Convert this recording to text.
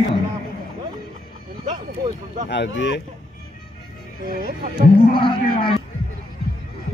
Adi.